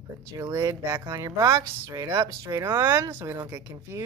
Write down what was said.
Put your lid back on your box, straight up, straight on, so we don't get confused.